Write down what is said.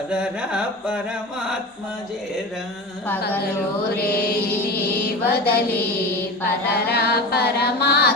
పదరా పరమాత్మ చేరా. పగలు రేయిని వదలి పదరా పరమాత్మ.